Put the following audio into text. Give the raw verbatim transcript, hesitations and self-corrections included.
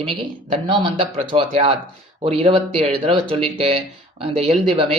தீமகி தன்னோ மந்த பிரச்சோதயாத் ஒரு இருபத்தி ஏழு தடவை சொல்லிட்டு அந்த எள் தீபம்.